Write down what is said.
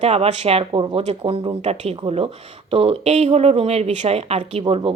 আবার শেয়ার করব যে কোন রুমটা ঠিক হলো। তো এই হলো রুমের বিষয়, আর কি বলবো।